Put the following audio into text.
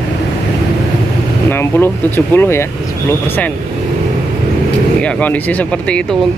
60 70 ya, 70%. Ya, kondisi seperti itu.